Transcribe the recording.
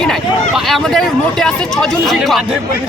নাই। আমাদের মোটে আছে 6 জন শিক্ষক।